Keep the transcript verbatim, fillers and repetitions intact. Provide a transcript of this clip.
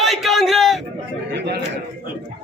Congress.